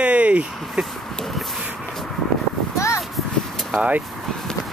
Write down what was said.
Hey! Hi.